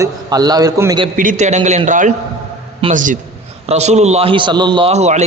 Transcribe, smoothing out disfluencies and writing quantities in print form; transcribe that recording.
அல்லாஹ்விற்கும் மிக பிடித்த இடங்கள் என்றால் மஸ்ஜித். ரசூலுல்லாஹி ஸல்லல்லாஹு அலைஹி.